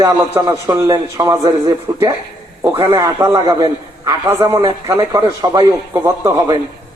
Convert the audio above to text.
আলোচনা শুনলেন, সমাজের যে ফুটে ওখানে আটা লাগাবেন, আটা যেমন একখানে করে সবাই ঐক্যবদ্ধ হবেন।